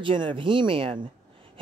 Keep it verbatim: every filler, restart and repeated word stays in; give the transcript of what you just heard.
Of He-Man.